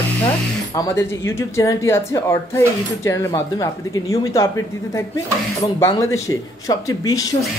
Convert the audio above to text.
আমাদের যে ইউটিউব চ্যানেলটি আছে অর্থা, এই ইউটিউব চ্যানেলের মাধ্যমে আপনাদেরকে নিয়মিত আপডেট দিতে থাকবে এবং বাংলাদেশে সবচেয়ে বিশ্বস্ত।